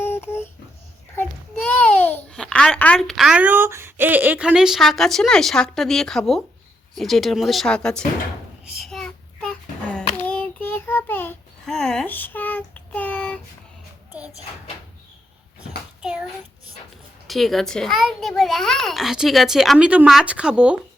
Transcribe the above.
হ্যাঁ, আর আর আরও এখানে শাক আছে না, এই শাকটা দিয়ে খাবো। এই যে এটার মধ্যে শাক আছে। শাকটা হ্যাঁ। দিয়ে হবে। হ্যাঁ। শাকটা ঠিক আছে। আর দেবো না, হ্যাঁ। হ্যাঁ, ঠিক আছে, আমি তো মাছ খাবো।